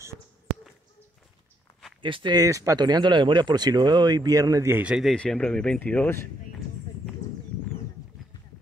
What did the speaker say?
Este es Patoneando la Memoria por Siloé hoy, viernes 16 de diciembre de 2022.